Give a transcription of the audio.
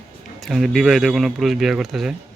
তাহলে বিবাহিত কোনো পুরুষ বিয়ে করতে চায়?